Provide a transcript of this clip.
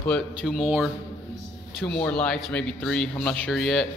Put two more lights, or maybe three, I'm not sure yet.